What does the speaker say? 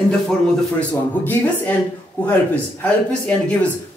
In the form of the first one, who gives and who helps, helps and gives.